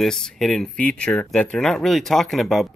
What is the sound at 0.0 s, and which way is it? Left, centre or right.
Speech, centre.